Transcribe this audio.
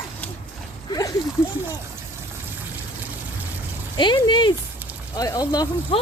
Enes. Ay Allah'ım.